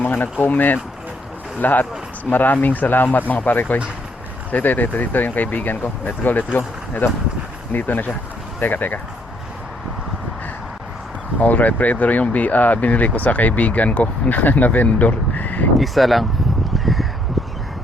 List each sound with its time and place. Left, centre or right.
0.0 s speech: left
11.3 s speech: left
15.8 s speech: centre
16.7 s crow: centre
17.4 s a sound: centre